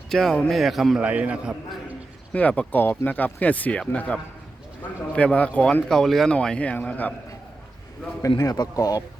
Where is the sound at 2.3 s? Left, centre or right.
Centre.